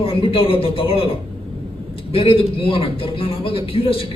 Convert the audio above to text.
ಅಂದ್ಬಿಟ್ಟು ಅವ್ರು ಅದನ್ನ ತಗೊಳ್ಳಲ್ಲ, ಬೇರೆದಕ್ಕೆ ಮೂವ್ ಆನ್ ಆಗ್ತಾರೆ. ನಾನು ಆವಾಗ ಕ್ಯೂರಿಯಾಸಿಟಿ.